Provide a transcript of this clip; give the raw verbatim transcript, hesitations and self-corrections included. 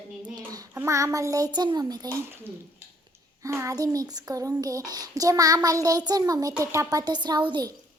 मामाला द्यायचं ना मम्मी काही. हां, आधी मिक्स करून घे. जे मामाला द्यायचं ना मम्मी, ते टपातच राहू दे.